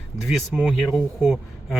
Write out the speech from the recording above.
Дві смуги руху.